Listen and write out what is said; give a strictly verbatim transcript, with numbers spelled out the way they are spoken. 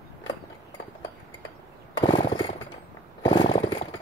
(no speech)